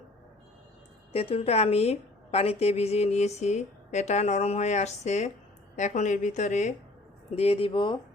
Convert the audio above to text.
তেঁতুলটা আমি পানিতে ভিজিয়ে নিয়েছি, এটা নরম হয়ে আসছে। এখন এর ভিতরে দিয়ে দিব।